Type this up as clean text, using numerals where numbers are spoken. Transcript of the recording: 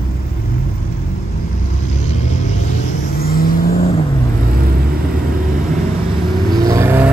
(no speech)